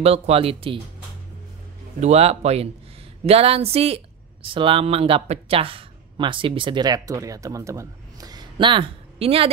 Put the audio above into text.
Quality 2 poin. Garansi selama nggak pecah masih bisa diretur ya teman-teman. Nah, ini ada.